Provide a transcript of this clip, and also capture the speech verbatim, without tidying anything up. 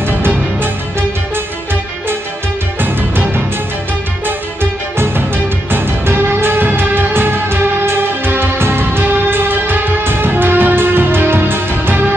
(no speech)